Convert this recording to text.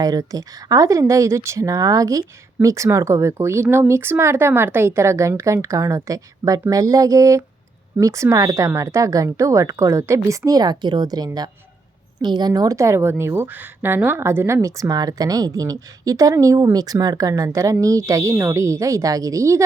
ಇರುತ್ತೆ. ಆದ್ದರಿಂದ ಇದು ಚೆನ್ನಾಗಿ ಮಿಕ್ಸ್ ಮಾಡ್ಕೋಬೇಕು. ಈಗ ನಾವು ಮಿಕ್ಸ್ ಮಾಡ್ತಾ ಮಾಡ್ತಾ ಈ ಥರ ಗಂಟು ಗಂಟು ಕಾಣುತ್ತೆ, ಬಟ್ ಮೆಲ್ಲಗೆ ಮಿಕ್ಸ್ ಮಾಡ್ತಾ ಮಾಡ್ತಾ ಗಂಟು ಒಡ್ಕೊಳ್ಳುತ್ತೆ ಬಿಸಿನೀರು ಹಾಕಿರೋದ್ರಿಂದ. ಈಗ ನೋಡ್ತಾ ಇರ್ಬೋದು ನೀವು, ನಾನು ಅದನ್ನು ಮಿಕ್ಸ್ ಮಾಡ್ತಾನೇ ಇದ್ದೀನಿ. ಈ ಥರ ನೀವು ಮಿಕ್ಸ್ ಮಾಡ್ಕೊಂಡ ನಂತರ ನೀಟಾಗಿ ನೋಡಿ ಈಗ ಇದಾಗಿದೆ. ಈಗ.